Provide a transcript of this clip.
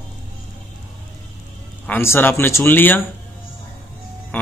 Answer आपने चुन लिया।